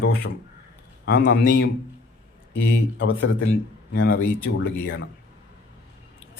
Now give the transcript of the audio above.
സന്തോഷം, ആ നന്ദിയും ഈ അവസരത്തിൽ ഞാൻ അറിയിച്ചു കൊള്ളുകയാണ്.